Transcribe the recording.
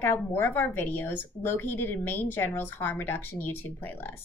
Check out more of our videos located in MaineGeneral's Harm Reduction YouTube playlist.